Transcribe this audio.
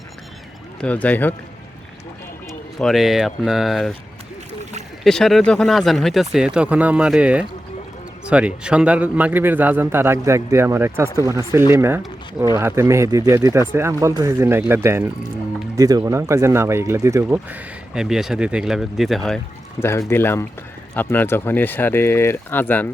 তো যাই হোক, পরে আপনার এশারের যখন আজান হইতেছে তখন আমারে সন্ধ্যার মাগরিবের যে আজান তার আগ দিয়ে আমার এক চাচাতো বোন আছে লিমা, ও হাতে মেহেদি দিয়ে দিতেছে। আমি বলতেছি যে না এগুলা দেন, দিতে হবো না। কয় যে না ভাই এগুলা দিতে হবো, বিয়ে শাদিতে এগুলা দিতে হয়। যাই হোক দিলাম। আপনার যখন এশারের আজান।